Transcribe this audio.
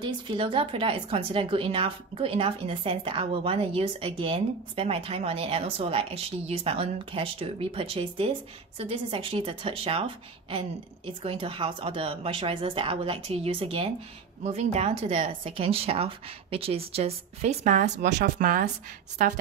This Filorga product is considered good enough in the sense that I will want to use again, spend my time on it, and also like actually use my own cash to repurchase this. So this is actually the third shelf, and it's going to house all the moisturizers that I would like to use again. Moving down to the second shelf, which is just face mask, wash off mask, stuff.